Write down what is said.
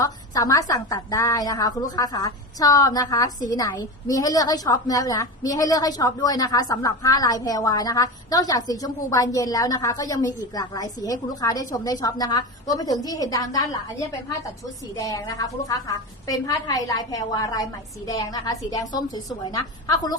สามารถสั่งตัดได้นะคะ คุณลูกค้าคะชอบนะคะ สีไหนมีให้เลือกให้ช็อปนะมีให้เลือกให้ช็อปด้วยนะคะสำหรับผ้าลายแพรวานะคะ นอกจากสีชมพูบานเย็นแล้วนะคะ ก็ยังมีอีกหลากหลายสีให้คุณลูกค้าได้ชมได้ช็อปนะคะรวมไปถึงที่เห็นด้านหลังอันนี้เป็นผ้าตัดชุดสีแดงนะคะ คุณลูกค้าคะเป็นผ้าไทยลายแพรวาลายใหม่สีแดงนะคะ สีแดงส้มสวยๆนะถ้าคุณลูก